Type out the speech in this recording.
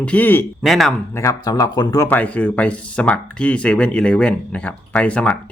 ที่แนะนำนะครับสำหรับคนทั่วไปคือไปสมัครที่ 7-Eleven นะครับไปสมัคร